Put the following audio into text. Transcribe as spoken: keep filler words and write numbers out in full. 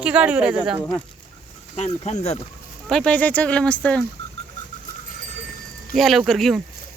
की गाडीवर यायचं जाऊन. हा. खान खान जातो. पाय पाय जायचं सगळं मस्त. या लवकर घेऊन.